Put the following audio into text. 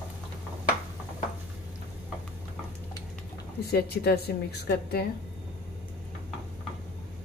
इसे अच्छी तरह से मिक्स करते हैं।